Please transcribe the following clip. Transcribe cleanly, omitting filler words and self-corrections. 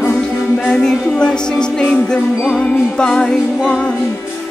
Count your many blessings, name them one by one.